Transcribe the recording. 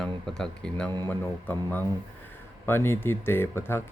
Padakkhiṇaṃ manokammaṃ paṇidhī te padakkhiṇā.